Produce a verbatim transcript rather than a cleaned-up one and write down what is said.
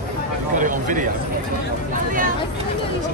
Got it on video.